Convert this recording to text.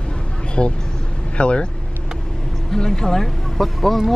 Heller. Helen Keller. What?